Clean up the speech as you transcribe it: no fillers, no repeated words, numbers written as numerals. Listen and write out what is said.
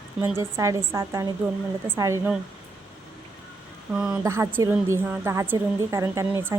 म्हणजे 7.5 आणि 2 म्हणलं तर 9.5, 10ची रुंदी. हां, 10ची रुंदी, कारण त्यांनी.